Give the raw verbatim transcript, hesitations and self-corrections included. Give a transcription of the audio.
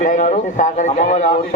దయచేసి సహకరించాలని. అమ్మవారి ఆశీస్సులు.